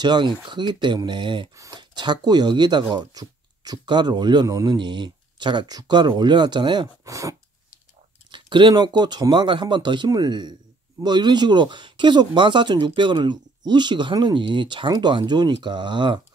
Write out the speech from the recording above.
저항이 크기 때문에 자꾸 여기다가 주가를 올려놓느니, 제가 주가를 올려놨잖아요. 그래 놓고 조만간 한 번 더 힘을 뭐 이런 식으로 계속 14,600원을 의식을 하느니 장도 안 좋으니까.